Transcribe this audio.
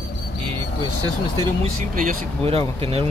Y pues es un estéreo muy simple. Yo si pudiera tener un